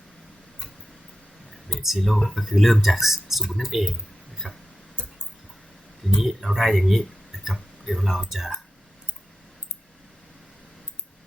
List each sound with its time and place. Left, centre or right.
1.7 s speech: centre
4.4 s tick-tock: right
6.1 s speech: centre
7.4 s a sound: centre
8.3 s speech: centre